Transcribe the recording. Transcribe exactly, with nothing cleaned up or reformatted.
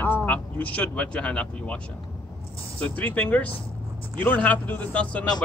You should wet your hand after you wash your hands. So three fingers. You don't have to do this, not sunnah, but.